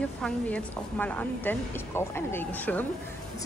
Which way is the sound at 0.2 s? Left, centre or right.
Centre.